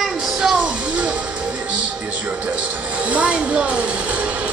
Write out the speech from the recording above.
I'm so This is your destiny. Mind blown.